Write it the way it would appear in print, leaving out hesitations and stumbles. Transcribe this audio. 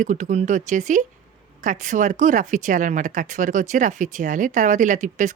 కుట్టుకుంటూ వచ్చేసి కట్స్ వరకు రఫ్ ఇచ్చేయాలన్నమాట. కట్స్ వరకు వచ్చి రఫ్ ఇచ్చేయాలి. తర్వాత ఇలా తిప్పేసి.